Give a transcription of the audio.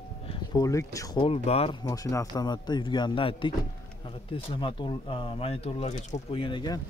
Полик, чехол, bar, mashina avtomatda yurganini aytdik. Tesla motor monitorlarga qo'yib qo'ygan ekan.